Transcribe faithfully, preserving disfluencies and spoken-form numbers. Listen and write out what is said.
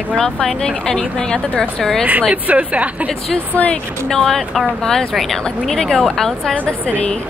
We're not finding anything at the thrift stores. Like, it's so sad. It's just like not our vibes right now. Like we need to go outside of the city.